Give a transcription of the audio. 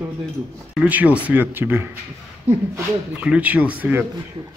Дойду. Включил свет тебе. Включил свет.